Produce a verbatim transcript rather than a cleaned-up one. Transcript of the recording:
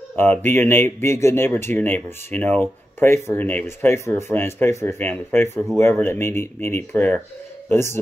Uh, be your na- be a good neighbor to your neighbors. You know, pray for your neighbors, pray for your friends, pray for your family, pray for whoever that may need, may need prayer. But this is a